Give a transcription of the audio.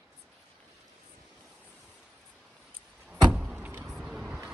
(no speech)